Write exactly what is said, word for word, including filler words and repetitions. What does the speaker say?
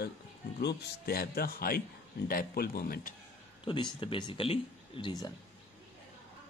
Groups, they have the high dipole moment. So this is the basically reason.